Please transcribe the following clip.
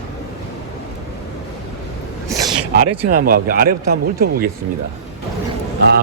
아래층 한번 가볼게요. 아래부터 한번 훑어보겠습니다. 아,